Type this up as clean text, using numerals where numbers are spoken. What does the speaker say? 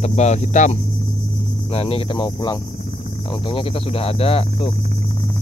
Tebal hitam. Nah, ini kita mau pulang. Nah, untungnya kita sudah ada tuh.